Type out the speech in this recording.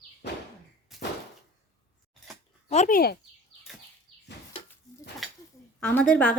और भी है। আমাদের বাগান।